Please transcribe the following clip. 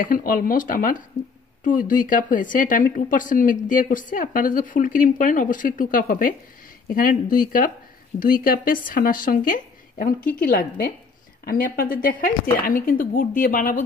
দেখেন অলমোস্ট আমার 2 কাপ হয়েছে। এটা আমি 2% মিল্ক দিয়ে করছি। আপনারা যদি ফুল ক্রিম করেন অবশ্যই 2 কাপ হবে। এখানে 2 কাপের ছানার সঙ্গে এখন কি কি লাগবে আমি আপনাদের দেখাই। যে আমি কিন্তু গুড় দিয়ে বানাবো।